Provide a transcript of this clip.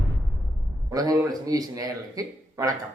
உலகெங்கும் சினிவிஷன் நேயர்களுக்கு வணக்கம்.